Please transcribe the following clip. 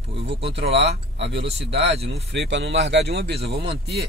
Eu vou controlar a velocidade no freio para não largar de uma vez. Eu vou manter.